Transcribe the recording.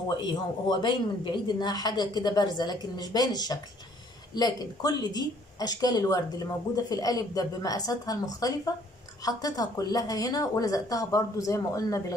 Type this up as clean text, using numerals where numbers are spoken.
هو إيه، هو باين من بعيد انها حاجة كده بارزة، لكن مش باين الشكل. لكن كل دي اشكال الورد اللي موجودة في القالب ده بمقاساتها المختلفة، حطيتها كلها هنا ولزقتها برضو زي ما قلنا.